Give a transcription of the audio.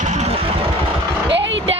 এই।